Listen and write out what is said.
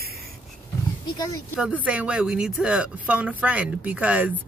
Because I feel the same way. We need to phone a friend because